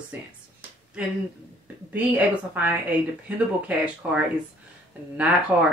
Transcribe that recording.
Cents. And being able to find a dependable cash card is not hard.